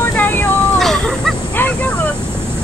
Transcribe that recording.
だよ。大丈夫。